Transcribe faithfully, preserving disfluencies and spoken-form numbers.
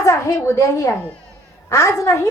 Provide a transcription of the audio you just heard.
आहे उद्याही आहे, आज नाही.